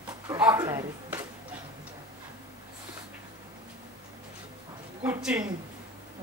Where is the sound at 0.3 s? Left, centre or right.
Centre.